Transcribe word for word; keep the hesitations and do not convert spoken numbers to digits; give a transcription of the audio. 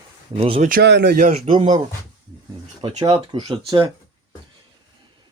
Ну, звичайно, я ж думав спочатку, що це.